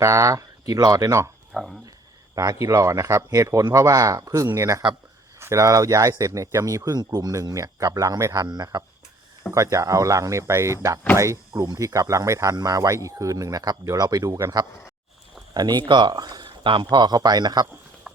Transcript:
ตากินหลอดเลยเนาะ ครับ ตากินหลอดนะครับ เหตุผลเพราะว่าผึ้งเนี่ยนะครับ เวลาเราย้ายเสร็จเนี่ยจะมีผึ้งกลุ่มหนึ่งเนี่ยกลับรังไม่ทันนะครับ ก็จะเอารังเนี่ยไปดักไว้กลุ่มที่กลับรังไม่ทันมาไว้อีกคืนหนึ่งนะครับ เดี๋ยวเราไปดูกันครับ อันนี้ก็ตามพ่อเข้าไปนะครับ